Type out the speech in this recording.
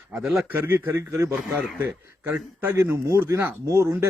ಅದೆಲ್ಲ ಕರ್ಗಿ ಕರ್ಗಿ ಕರ್ಗಿ ಬರ್ತಾ ಇರುತ್ತೆ. ಕರೆಕ್ಟಾಗಿ ನೀವು 3 ದಿನ 3 ಉಂಡೆ.